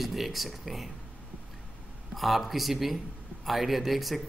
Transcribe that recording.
देख सकते हैं, आप किसी भी आइडिया देख सकते।